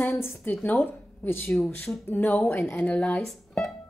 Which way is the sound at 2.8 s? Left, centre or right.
Left.